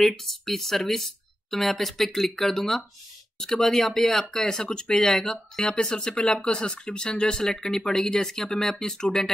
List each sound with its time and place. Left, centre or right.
0.0 s speech: centre
7.4 s speech: centre